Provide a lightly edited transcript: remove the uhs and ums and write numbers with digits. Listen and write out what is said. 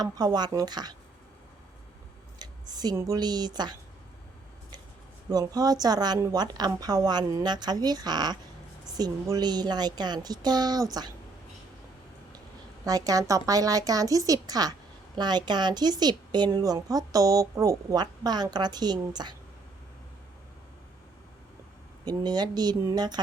อัมพวันค่ะ สิงห์บุรีจ้ะ หลวงพ่อจรัญวัดอัมพวันนะคะพี่ขา สิงห์บุรีรายการที่ 9จ้ะ รายการต่อไปรายการที่ 10 ค่ะ รายการที่ 10 เป็นหลวงพ่อโตกรุวัดบางกระทิงจ้ะ เป็นเนื้อดินนะคะ